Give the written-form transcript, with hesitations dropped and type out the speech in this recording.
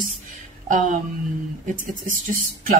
It's just clutter.